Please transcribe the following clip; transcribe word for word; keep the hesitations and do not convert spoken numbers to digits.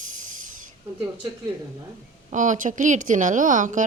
ಮತ್ತೆ ಇವಾಗ ಚಕ್ಲಿ ಇಡಲ್ಲ? ಹಾಂ, ಚಕ್ಲಿ ಇಡ್ತೀನಲ್ವ.